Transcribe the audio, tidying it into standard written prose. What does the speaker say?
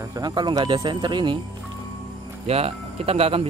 Soalnya kalau nggak ada senter ini ya kita nggak akan